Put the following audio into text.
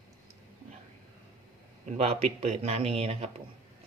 เป็นวาล์วปิดเปิดน้ำอย่างนี้นะครับผม